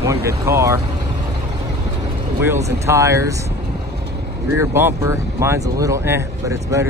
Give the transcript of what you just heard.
One good car. Wheels and tires. Rear bumper. Mine's a little eh, but it's better.